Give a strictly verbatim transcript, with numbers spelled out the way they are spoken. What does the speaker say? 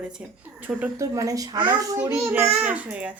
করেছে। ছোটোর তো মানে সারা শরীর র্যাশ র্যাশ হয়ে গেছে।